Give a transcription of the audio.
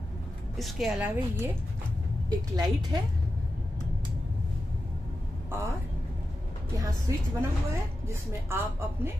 इसके अलावा ये एक लाइट है और यहाँ स्विच बना हुआ है जिसमें आप अपने